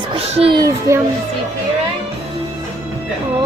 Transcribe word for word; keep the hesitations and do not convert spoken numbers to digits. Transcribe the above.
Squishies, yum. Oh.